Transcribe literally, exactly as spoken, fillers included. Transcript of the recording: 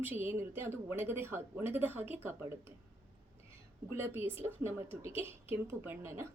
ಏನಿರುತ್ತೆ ಅದು ಒಣಗದೆ ಹಾಗೆ ಒಣಗದ ಹಾಗೆ ಕಾಪಾಡುತ್ತೆ. ಗುಲಾಬಿ ಎಸಳು ನಮ್ಮ ತುಟಿಗೆ ಕೆಂಪು ಬಣ್ಣನ.